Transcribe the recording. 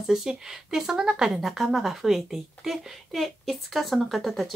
し、で、その中で仲間が増えていって、で、いつかその方たち